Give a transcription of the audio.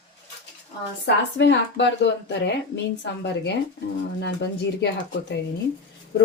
ಸಾಸಿವೆ ಹಾಕಬಾರ್ದು ಅಂತಾರೆ ಮೀನು ಸಾಂಬಾರ್ಗೆ. ನಾನು ಬಂದು ಜೀರಿಗೆ ಹಾಕ್ಕೋತಾ ಇದ್ದೀನಿ.